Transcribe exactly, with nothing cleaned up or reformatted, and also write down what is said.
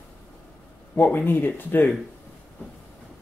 what we need it to do.